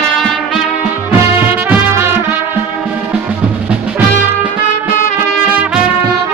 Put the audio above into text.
(no speech)